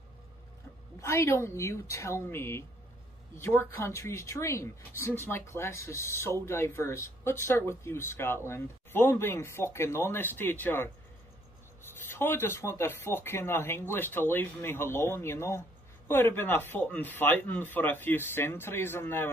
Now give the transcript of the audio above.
Why don't you tell me your country's dream? Since my class is so diverse, let's start with you, Scotland. If I'm being fucking honest, teacher, I just want the fucking English to leave me alone, you know? We've been a fucking fighting for a few centuries and now.